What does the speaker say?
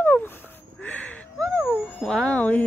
Wow.